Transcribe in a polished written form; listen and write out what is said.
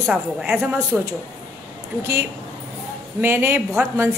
साफ होगा, ऐसा मत सोचो, क्योंकि मैंने बहुत मन से।